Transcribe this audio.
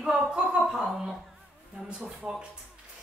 Tipo Coco Palm. Non mi so forte.